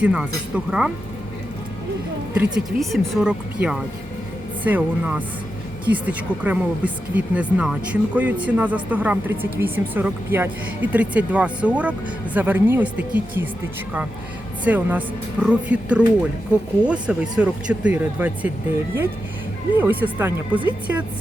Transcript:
Ціна за 100 грам 38,45. Це у нас тістечко кремово-бісквітне з начинкою. Ціна за 100 грам 38,45 і 32,40 заварні ось такі тістечка. Це у нас профітроль кокосовий 44,29. І ось остання позиція.